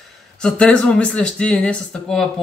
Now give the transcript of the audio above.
са трезво мислещи и не с такова.